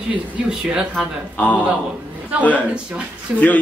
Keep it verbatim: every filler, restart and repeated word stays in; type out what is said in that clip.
去又学了他的，录到我们那，但我又很喜欢这个。挺有。